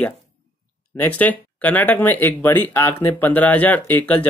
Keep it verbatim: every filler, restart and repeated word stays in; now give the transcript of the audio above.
Next है, कर्नाटक में एक बड़ी आग ने पंद्रह हजार एकड़।